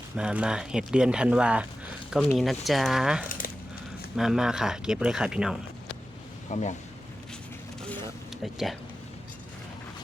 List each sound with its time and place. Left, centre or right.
0.2 s speech: centre
3.2 s a sound: left
4.2 s speech: centre
6.5 s speech: left
8.4 s speech: centre